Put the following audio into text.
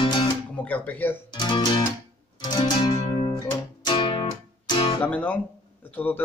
Como que arpegias. Do. La menor, estos dos dedos.